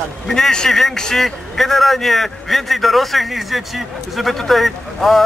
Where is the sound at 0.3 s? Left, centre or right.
Centre.